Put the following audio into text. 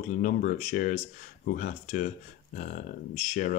Number of shares who have to share.